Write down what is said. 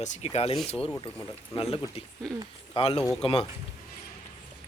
பசிக்கு காலையில் சோறு போட்டிருக்க மாட்டேன். நல்ல குட்டி. காலைல ஊக்கமா.